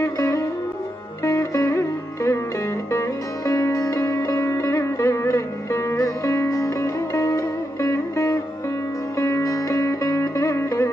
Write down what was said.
(no speech)